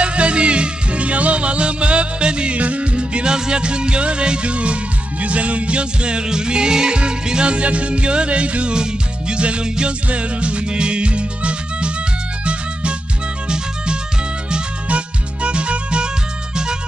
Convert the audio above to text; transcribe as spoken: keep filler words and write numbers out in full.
Beni, Yalovalım öp beni. Biraz yakın göreydim güzelim gözlerini. Biraz yakın göreydim güzelim gözlerini.